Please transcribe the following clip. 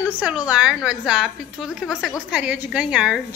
No celular, no WhatsApp, tudo que você gostaria de ganhar.